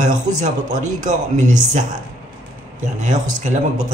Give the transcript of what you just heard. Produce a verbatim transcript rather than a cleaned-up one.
هياخذها بطريقة من الزعل، يعني هياخذ كلامك بطريقة.